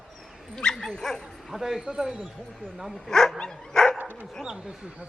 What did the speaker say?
이것은 이제 바다에 떠다니는 나무 때문에 그건 손 안 댔어요. 다.